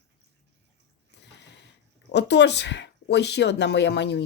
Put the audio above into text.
Отож, ой, ще одна моя манюнька.